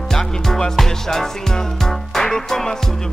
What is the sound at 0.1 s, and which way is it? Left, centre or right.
Music, centre.